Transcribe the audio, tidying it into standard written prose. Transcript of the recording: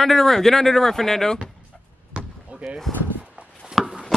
Under the rim. Get under the rim, Fernando. Okay.